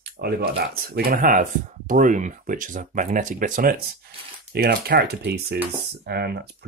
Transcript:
I'll leave it like that. We're going to have Broom, which has a magnetic bit on it. You're going to have character pieces, and that's pretty